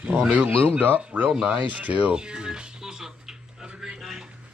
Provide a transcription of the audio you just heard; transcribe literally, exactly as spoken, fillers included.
All new, loomed up, real nice too.